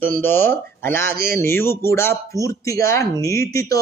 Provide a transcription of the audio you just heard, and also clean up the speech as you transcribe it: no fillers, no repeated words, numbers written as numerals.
అలాగే నీవు కూడా పూర్తిగా నీటితో.